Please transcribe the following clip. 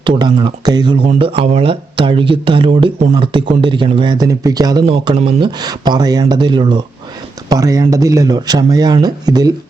തുടങ്ങണം. കൈകൾ കൊണ്ട് അവളെ തഴുകിത്തലോടി ഉണർത്തിക്കൊണ്ടിരിക്കണം. വേദനിപ്പിക്കാതെ നോക്കണമെന്ന് പറയേണ്ടതില്ലല്ലോ. ക്ഷമയാണ് ഇതിൽ.